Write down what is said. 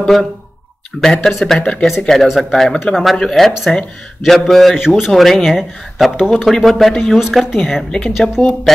बेहतर से बेहतर कैसे किया जा सकता है। मतलब हमारे जो ऐप्स हैं जब यूज़ हो रही हैं तब तो वो थोड़ी बहुत बैटरी यूज़ करती हैं, लेकिन जब वो